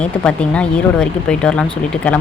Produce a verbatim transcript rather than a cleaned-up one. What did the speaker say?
நேற்று பார்த்தீங்கன்னா ஈரோடு வரைக்கும் போயிட்டு வரலாம்னு சொல்லிட்டு கிளம்ப.